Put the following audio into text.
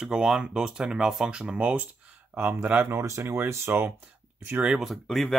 To go on, those tend to malfunction the most, that I've noticed anyways. So if you're able to leave that